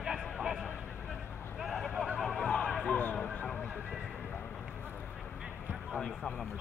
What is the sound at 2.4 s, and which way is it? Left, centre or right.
Music, centre.